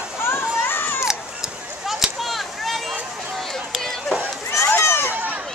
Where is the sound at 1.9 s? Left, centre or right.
Centre.